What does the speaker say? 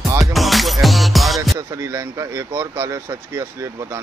आज हम आपको car accessory line का एक और काले सच की असलियत बताने।